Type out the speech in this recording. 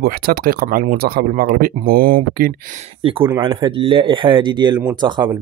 حتى دقيقة مع المنتخب المغربي، ممكن يكونوا معنا في هذه اللائحة هذه ديال المنتخب.